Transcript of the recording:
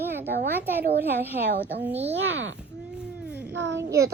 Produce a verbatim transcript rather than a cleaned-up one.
แต่ว่าจะดูแถวๆตรงนี้อะ อืม นอนอยู่